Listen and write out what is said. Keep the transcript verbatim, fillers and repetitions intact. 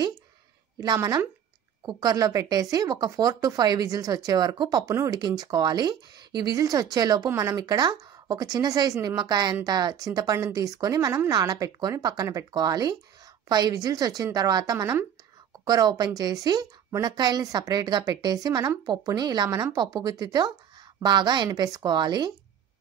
ఇలా మనం కుక్కర్లో పెట్టేసి ఒక four to five whistles వచ్చే వరకు పప్పును ఉడికించుకోవాలి. ఈ విజిల్స్ వచ్చేలోపు మనం ఇక్కడ ఒక చిన్న సైజు నిమ్మకాయ అంత చింతపండును తీసుకొని మనం నానబెట్టుకొని పక్కన పెట్టుకోవాలి. ఫైవ్ విజిల్స్ వచ్చిన తర్వాత మనం కుక్కర్ ఓపెన్ చేసి మునక్కాయల్ని సపరేట్గా పెట్టేసి మనం పప్పుని ఇలా మనం పప్పు గుత్తితో బాగా ఎనిపేసుకోవాలి.